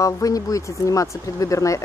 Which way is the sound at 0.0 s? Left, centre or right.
Left.